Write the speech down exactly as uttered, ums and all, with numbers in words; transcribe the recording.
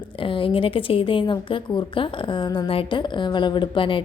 ഇങ്ങനെയൊക്കെ ചെയ്ത് കഴിഞ്ഞാൽ നമുക്ക് കൂർക്ക നന്നായിട്ട് വിളവെടുപ്പാനായിട്ട്.